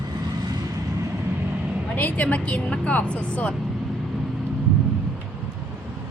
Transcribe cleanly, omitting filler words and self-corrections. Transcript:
วันนี้จะมากินมะกอกสดๆ